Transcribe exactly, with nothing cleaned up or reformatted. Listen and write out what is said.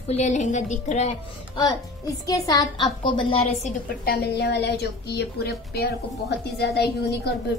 ये लहंगा दिख रहा है। और इसके साथ आपको बनारसी दुपट्टा मिलने वाला है, जो कि ये पूरे पेयर को बहुत ही ज्यादा यूनिक और।